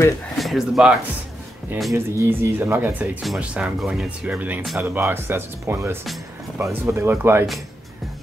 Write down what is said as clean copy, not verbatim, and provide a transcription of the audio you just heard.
Here's the box, and here's the Yeezys. I'm not gonna take too much time going into everything inside the box, that's just pointless. But this is what they look like.